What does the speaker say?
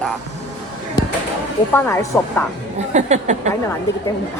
오빠는 알 수 없다. 알면 안 되기 때문이다.